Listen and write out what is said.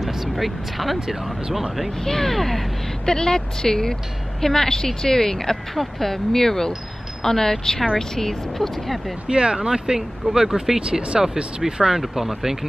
There's some very talented art as well, I think. Yeah, that led to him actually doing a proper mural on a charity's Portakabin. Yeah, and I think, although graffiti itself is to be frowned upon, I think, and